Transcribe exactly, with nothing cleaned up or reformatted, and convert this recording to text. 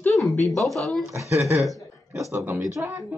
You be both of them. Your stuff gonna be dry.